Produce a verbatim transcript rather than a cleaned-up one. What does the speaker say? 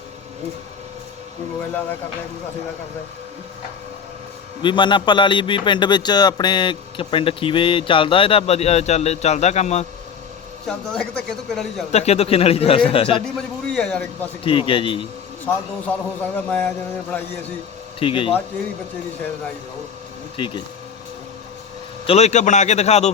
ਕੋਈ ਮੋਬਾਈਲਾਂ ਦਾ ਕਰਦਾ, ਕੋਈ ਕਾਸੇ ਦਾ ਕਰਦਾ। ਵੀ ਮੰਨ ਆਪਾਂ ਲਾ ਲਈਏ ਵੀ ਪਿੰਡ ਵਿੱਚ ਆਪਣੇ ਕ- ਪਿੰਡ ਖੀਵੇ ਚੱਲਦਾ ਇਹਦਾ ਵਧੀਆ ਚੱਲ ਚੱਲਦਾ ਕੰਮ? ਚੱਲਦਾ ਤਾਂ ਇੱਕ ਧੱਕੇ ਧੁੱਕੇ ਨਾਲ ਹੀ ਚੱਲਦਾ। ਧੱਕੇ ਧੁੱਕੇ ਨਾਲ ਹੀ ਚੱਲਦਾ ਹੈ। ਇਹ ਸਾਡੀ ਮਜਬੂਰੀ ਹੈ ਯਾਰ ਇੱਕ ਪਾਸੇ। ਠੀਕ ਹੈ ਜੀ। ਸਾਲ ਦੋ ਸਾਲ ਹੋ ਸਕਦਾ ਮੈਂ ਆ ਜਿਹਨਾਂ ਨੇ ਬਣਾਈ ਅਸੀਂ। ਠੀਕ ਹੈ ਜੀ। ਬਾਅਦ ਚ ਇਹ ਵੀ ਬੱਚੇ ਦੀ ਸ਼ਾਇਦ ਨਾ ਹੀ ਬਣਾਉਣ। ਠੀਕ ਹੈ ਜੀ। ਚਲੋ ਇੱਕ ਬਣਾ ਕੇ ਦਿਖਾ ਦਿਓ।